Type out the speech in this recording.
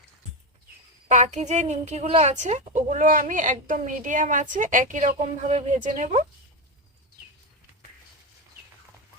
বাকি যে নিমকিগুলো আছে ওগুলো আমি একদম মিডিয়াম আছে একই রকমভাবে ভেজে নেব।